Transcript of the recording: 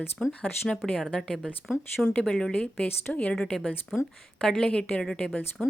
Spoon, ಅರಿಶಿನ ಪುಡಿ ಅರ್ಧ ಟೇಬಲ್ ಸ್ಪೂನ್, ಶುಂಠಿ ಬೆಳ್ಳುಳ್ಳಿ paste 2 table spoon, ಕಡಲೆ ಹಿಟ್ಟು 2 ಟೇಬಲ್ ಸ್ಪೂನ್.